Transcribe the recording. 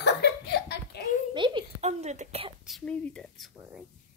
Okay. Maybe it's under the couch. Maybe that's why.